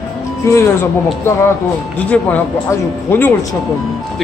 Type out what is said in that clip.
휴게소에서 뭐 먹다가 또 늦을 뻔해갖고 아주 곤욕을 치렀거든요.